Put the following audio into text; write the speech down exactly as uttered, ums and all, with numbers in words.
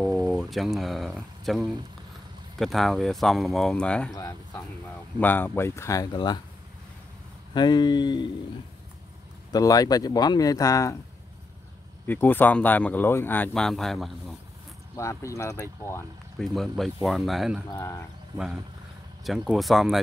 អញ្ចឹងអញ្ចឹងគិតថាវាសមល្មមដែរ បាទ វាសមល្មម។ បាទ បីខែកន្លះហើយ តម្លៃបច្ចុប្បន្នមានន័យថាវាគួរសមដែរ មួយគីឡូអាចបានប្រហែលប៉ុន្មានបង? បាទ ពីរម៉ឺនបីពាន់។ ពីរម៉ឺនបីពាន់ដែរណា។ បាទ។ បាទ អញ្ចឹងគួរសមដែរ។